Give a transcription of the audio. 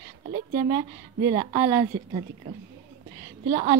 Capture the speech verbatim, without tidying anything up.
L'examen de la A la Z, de la A.